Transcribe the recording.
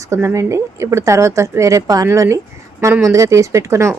చేసుకుందామండి. ఇప్పుడు తర్వాత వేరే పాన్లోని మనం ముందుగా తీసి పెట్టుకున్న